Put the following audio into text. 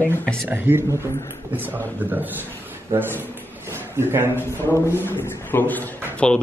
Is here nothing. It's are the Dutch. That's you can follow me. It's closed. Follow.